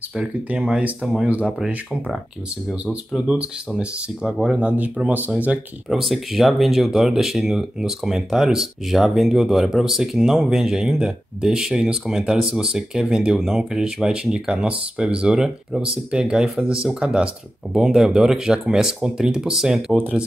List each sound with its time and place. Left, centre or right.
0.2 s speech: right
3.2 s speech: centre
5.9 s speech: centre